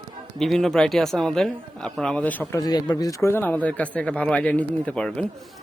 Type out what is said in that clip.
বিভিন্ন ভ্যারাইটি আছে আমাদের। আপনারা আমাদের শপটা যদি একবার ভিজিট করে যান, আমাদের কাছ থেকে একটা ভালো আইডিয়া নিতে পারবেন।